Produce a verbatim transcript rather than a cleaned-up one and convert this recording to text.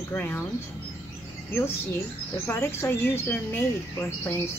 Ground, you'll see the products I used are made for plants.